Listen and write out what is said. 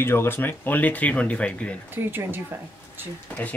Joggers में only 325 की range. 325 जी। ऐसी।